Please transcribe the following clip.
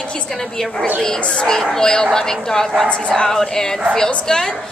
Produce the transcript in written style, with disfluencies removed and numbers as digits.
He's going to be a really sweet, loyal, loving dog once he's out and feels good.